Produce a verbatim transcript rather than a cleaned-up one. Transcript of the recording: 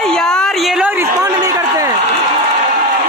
यार ये लोग रिस्पॉन्ड नहीं करते हैं।